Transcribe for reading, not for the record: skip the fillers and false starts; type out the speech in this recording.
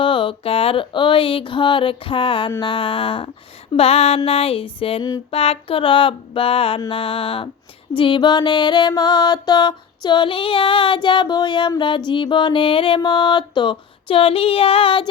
অন্ধকার ওই ঘরখানা বানাইছেন পাক রব্বানা। জীবনের মতো চলিয়া যাব আমরা, জীবনের মতো চলিয়া।